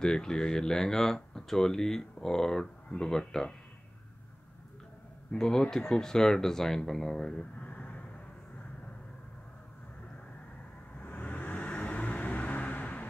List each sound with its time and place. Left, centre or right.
0.0 s speech: centre
5.3 s speech: centre
7.3 s a sound: left
11.0 s vehicle: left